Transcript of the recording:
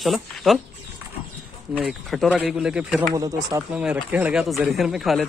चलो चल, मैं एक खटोरा कहीं को लेके फिर रहा बोला तो साथ में मैं रख के हट गया तो जरी देर में खा लेता।